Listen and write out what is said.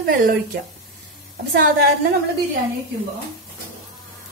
വെള്ളം ഒഴിക്കാം. അപ്പൊ സാധാരണ നമ്മൾ ബിരിയാണി വെക്കുമ്പോൾ